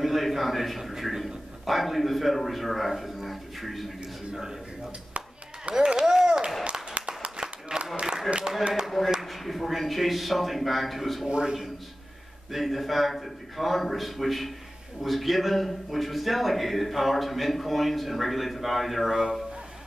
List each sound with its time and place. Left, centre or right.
0.0 s a man's voice: centre
4.3 s speech: centre
5.7 s a sound: right
6.6 s clapping: right
7.8 s a sound: right
9.2 s a man's voice: centre
11.2 s a man's voice: right
12.4 s a man's voice: centre